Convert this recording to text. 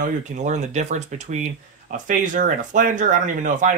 You can learn the difference between a phaser and a flanger. I don't even know if I